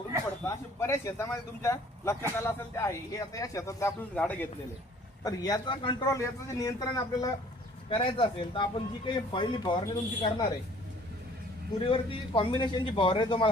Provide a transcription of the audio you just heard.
पडतं. असे बऱ्याच शेतामध्ये तुमच्या लक्षात आलं असेल ते आहे. हे आता या शेतातले आपण झाडं घेतलेले. तर याचा कंट्रोल, याचं जे नियंत्रण आपल्याला करायचं असेल तर आपण जी काही पहिली फवारणी तुमची करणार आहे तुरीवरती, कॉम्बिनेशनची फवारणी तुम्हाला.